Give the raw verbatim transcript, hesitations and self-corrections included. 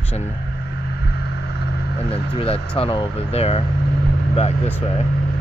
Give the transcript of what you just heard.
And then through that tunnel over there, back this way.